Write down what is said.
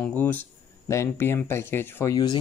Mongoose, the npm package for using.